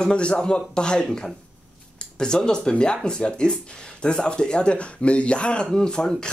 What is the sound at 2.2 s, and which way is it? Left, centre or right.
Speech, centre.